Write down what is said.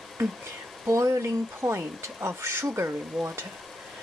Boiling point of sugary water.